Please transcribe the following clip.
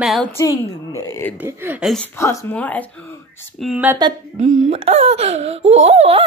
Melting. As possible as.